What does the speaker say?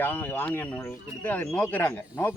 Onion கொடுத்து அதை நோக்குறாங்க.